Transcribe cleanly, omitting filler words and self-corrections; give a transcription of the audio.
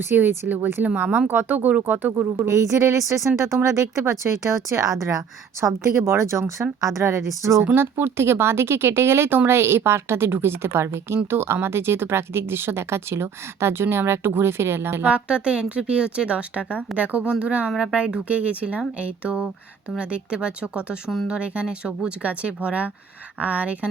খুশি হয়েছিল, বলছিল মামাম কত গরু কত গরু। এই যে রেল স্টেশনটা তোমরা দেখতে পাচ্ছ, এটা হচ্ছে আদ্রা, সব থেকে বড় junction Adra rail station. Raghunathpur থেকে বাঁদিকে কেটে গেলেই তোমরা এই পার্কটাতে ঢুকে যেতে পারবে, কিন্তু আমাদের যেহেতু প্রাকৃতিক দৃশ্য দেখাচ্ছিল তার জন্য আমরা একটু ঘুরে ফিরে এলাম। পার্কটাতে এন্ট্রি ফি হচ্ছে 10 টাকা। দেখো বন্ধুরা, আমরা প্রায় ঢুকে গেছিলাম। এই তো তোমরা দেখতে পাচ্ছ কত সুন্দর এখানে সবুজ গাছে ভরা, আর এখানে।